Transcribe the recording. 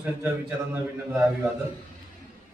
त्यांच्या विचारांना विनम्र अभिवादन.